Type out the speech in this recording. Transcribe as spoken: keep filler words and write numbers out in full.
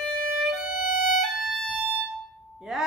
Yeah.